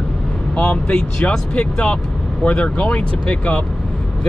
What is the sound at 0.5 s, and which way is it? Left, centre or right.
Speech, left.